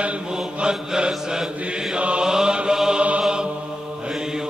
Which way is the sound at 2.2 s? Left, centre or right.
Centre.